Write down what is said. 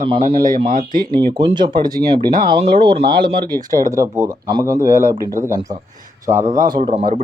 மனநிலையை மாற்றி நீங்கள் கொஞ்சம் படிச்சீங்க அப்படின்னா அவங்களோட ஒரு 4 மார்க் எக்ஸ்ட்ரா எடுத்துகிட்டா போதும், நமக்கு வந்து வேலை அப்படின்றது கன்ஃபார்ம். ஸோ அதை தான் சொல்கிறோம் மறுபடியும்.